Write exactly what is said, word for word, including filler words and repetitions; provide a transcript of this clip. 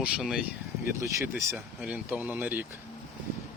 Змушений відлучитися орієнтовно на рік.